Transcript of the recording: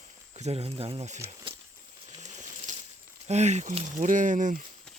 그 자리 왔는데 안 올라왔어요. 아이고, 올해는.